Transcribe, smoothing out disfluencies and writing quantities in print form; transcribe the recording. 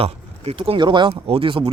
뚜껑 열어봐야 어디서 물이.